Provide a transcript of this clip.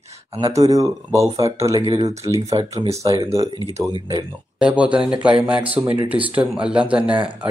അങ്ങനത്തെ ഒരു wow factor അല്ലെങ്കിൽ ഒരു ത്രില്ലിംഗ് ഫാക്ടർ മിസ്സായിരുന്നത് എനിക്ക് തോന്നിയിട്ടുണ്ടായിരുന്നു. അതേപോലെ തന്നെ അതിന്റെ ക്ലൈമാക്സും അതിന്റെ ട്വിസ്റ്റും എല്ലാം തന്നെ.